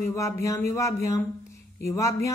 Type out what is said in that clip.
యువాభ్యాం యువాభ్యాం యువాభ్యాం.